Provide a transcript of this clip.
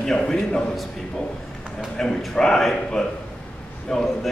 You know, we didn't know these people, and we tried, but, you know,